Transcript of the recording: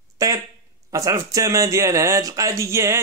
طيط غتعرف الثمن ديال هاد القضية.